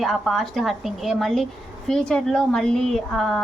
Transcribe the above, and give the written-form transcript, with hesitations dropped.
ఆ past hurting మళ్ళీ ఫ్యూచర్లో మళ్ళీ.